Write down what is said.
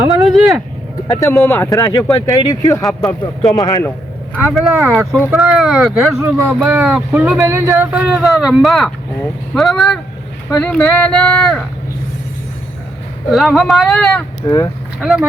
મનુજી. અત્યારે મોંમાં હાથ રાખ્યો, કોઈ કઈ રહ્યું હાફ બાપ ચોમાહાનો. આ પેલા છોકરા ઘેર ખુલ્લું મેલીને જતો રહ્યો હતો રમવા, બરોબર? પછી મેં એને લાફો માર્યો ને એટલે.